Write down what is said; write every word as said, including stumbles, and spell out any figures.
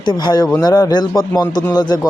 ভাই ও বোনেরা, রেলপথ মন্ত্রণালয় যে।